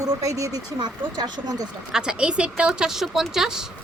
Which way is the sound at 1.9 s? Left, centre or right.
Centre.